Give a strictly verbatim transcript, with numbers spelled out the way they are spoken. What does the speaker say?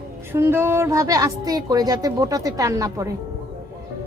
সুন্দরভাবে আস্তে করে, যাতে বোটাতে টান না পড়ে।